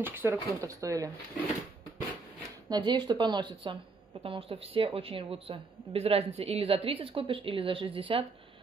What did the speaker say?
40 фунтов стоили. Надеюсь, что поносится, потому что все очень рвутся. Без разницы, или за 30 купишь, или за 60.